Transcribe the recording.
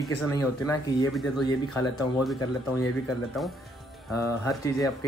से नहीं होती ना कि ये भी दे दो, ये भी खा लेता हूँ, वो भी कर लेता हूँ, ये भी कर लेता हूँ। हर चीज़ें आपके।